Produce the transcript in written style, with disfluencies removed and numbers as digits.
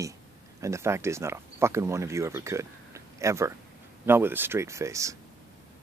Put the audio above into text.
And the fact is, not a fucking one of you ever could. Ever. Not with a straight face.